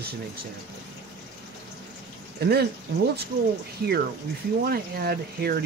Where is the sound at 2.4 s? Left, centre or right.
Right.